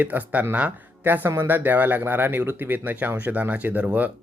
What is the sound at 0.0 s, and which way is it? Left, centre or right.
Speech, right.